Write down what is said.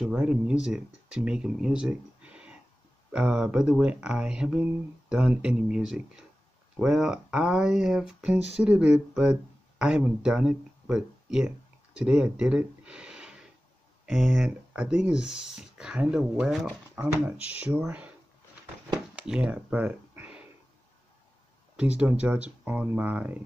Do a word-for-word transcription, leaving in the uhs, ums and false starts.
To write a music, to make a music. Uh, by the way, I haven't done any music. Well, I have considered it, but I haven't done it. But yeah, today I did it, and I think it's kinda well. I'm not sure. Yeah, but please don't judge on my.